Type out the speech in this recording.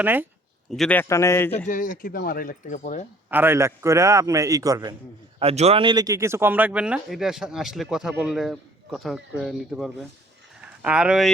যদি একটা নেই? যে একই দাম 2.5 লাখ টাকা পড়ে। 2.5 লাখ করে আপনি ই করবেন। আর জোড়া নিলে কি কিছু কম রাখবেন না? এটা আসলে কথা বললে কথা কয়ে নিতে পারবে। আর ওই।